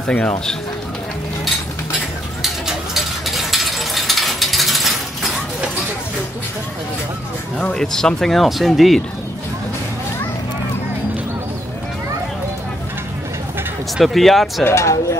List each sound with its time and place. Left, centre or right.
0.0 s speech: centre
2.4 s ratchet: centre
7.5 s speech: centre
13.9 s speech: centre
14.6 s speech: left